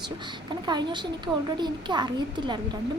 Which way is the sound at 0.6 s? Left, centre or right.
Centre.